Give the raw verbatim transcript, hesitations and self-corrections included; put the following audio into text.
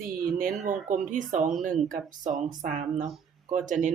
สี่เน้นวงกลมที่สองหนึ่งกับสองสามเนาะก็จะเน้น